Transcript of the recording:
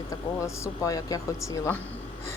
Такого супа, як я хотіла.